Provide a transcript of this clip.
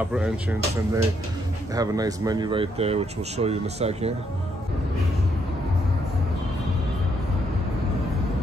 Upper entrance, and they have a nice menu right there, which we'll show you in a second.